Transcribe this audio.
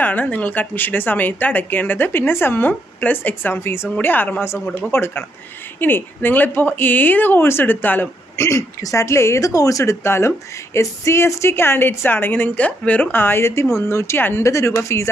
ആണ് നിങ്ങൾക്ക് അഡ്മിഷന്റെ സമയത്ത് അടയ്ക്കേണ്ടത്. പിന്നെ സെമ്മും പ്ലസ് എക്സാം ഫീസും കൂടി 6 മാസം കൂടുമ്പോൾ കൊടുക്കണം. ഇനി നിങ്ങളിപ്പോൾ ഏത് കോഴ്സ് എടുത്താലും, ക്യുസാറ്റിൽ ഏത് കോഴ്സ് എടുത്താലും SC ST candidates ആണെങ്കിൽ നിങ്ങൾക്ക് വെറും 1350 രൂപ ഫീസ്.